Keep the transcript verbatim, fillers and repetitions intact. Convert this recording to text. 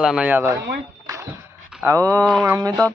ନା ୟାଦ। ଆଉ ଆମେ ତ।